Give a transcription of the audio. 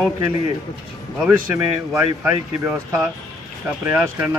के लिए भविष्य में वाईफाई की व्यवस्था का प्रयास करना।